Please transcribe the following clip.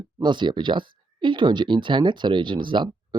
Nasıl yapacağız? İlk önce internet tarayıcınıza